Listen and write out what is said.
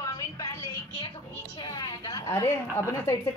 पहले केक पीछे है। अरे अपने साइड से।